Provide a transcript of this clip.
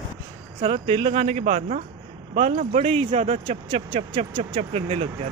सारा तेल लगाने के बाद ना बाल ना बड़े ही ज़्यादा चप चप चप चप चप चप करने लग जाते।